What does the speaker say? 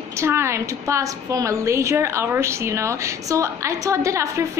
Time to pass for my leisure hours. So I thought that after